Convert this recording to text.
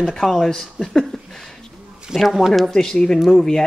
The collars. They don't want to know if they should even move yet.